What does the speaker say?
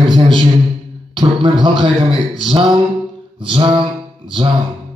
Sen üçin Türkmen halk aýdymy Jan, jan, jan.